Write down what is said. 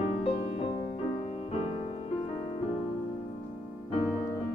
(no speech)